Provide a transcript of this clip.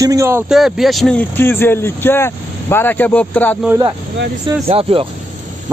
2006 5250 ga baraka bo'lib turadi o'yla. Nima deysiz? Gap yo'q.